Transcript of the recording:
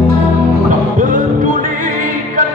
Tak pedulikan.